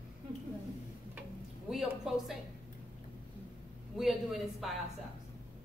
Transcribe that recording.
We are pro se. We are doing this by ourselves.